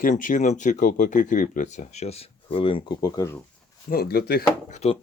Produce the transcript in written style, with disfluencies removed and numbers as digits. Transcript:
Яким чином ці колпаки кріпляться? Зараз хвилинку покажу. Ну, для тих, хто